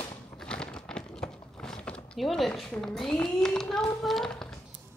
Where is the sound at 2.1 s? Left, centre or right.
Centre.